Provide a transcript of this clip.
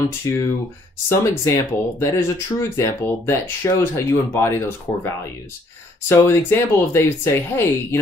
To some example that is a true example that shows how you embody those core values. So an example of they would say, hey,